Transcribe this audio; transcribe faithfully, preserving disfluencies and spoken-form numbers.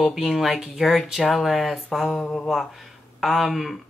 Being like, you're jealous, blah, blah, blah, blah. Um,